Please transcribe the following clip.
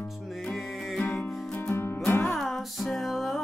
Me, Marcelo.